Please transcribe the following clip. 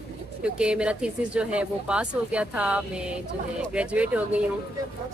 क्योंकि मेरा थीसिस जो है वो पास हो गया था, मैं जो है ग्रेजुएट हो गई हूँ।